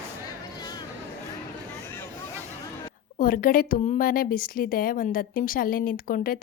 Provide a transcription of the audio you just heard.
ಹೊರ್ಗಡೆ ತುಂಬಾ ಬಿಸಿಲಿದೆ. ಒಂದು 10 ನಿಮಿಷ ಅಲ್ಲೇ ನಿಂತ್ಕೊಂಡ್ರೆ.